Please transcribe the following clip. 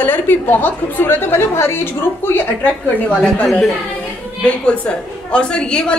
Colour भी बहुत खूबसूरत है, मतलब हर एज ग्रुप को ये अट्रैक्ट करने वाला कलर है। बिल्कुल सर। और सर ये वाले